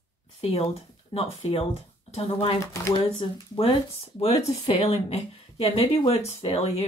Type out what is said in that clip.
Field, not field. I don't know why words are failing me. Yeah, maybe words fail you.